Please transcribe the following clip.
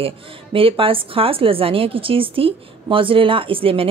मेरे पास ख़ास लज़ानिया की चीज़ थी मोज़रेला, इसलिए मैंने